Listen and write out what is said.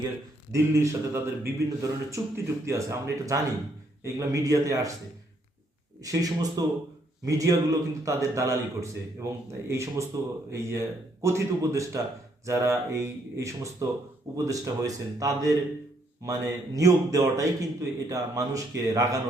দিল্লির সাথে তাদের বিভিন্ন ধরনের চুক্তি টুক্তি আছে, আমরা এটা জানি, এগুলো মিডিয়াতে আসছে। সেই সমস্ত মিডিয়াগুলো কিন্তু তাদের দালালি করছে এবং এই সমস্ত এই যে কথিত উপদেষ্টা যারা এই এই সমস্ত উপদেষ্টা হয়েছেন তাদের মানে নিয়োগ দেওয়াটাই কিন্তু এটা মানুষকে রাগানোর।